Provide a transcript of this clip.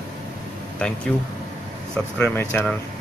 Thank you. Subscribe my channel.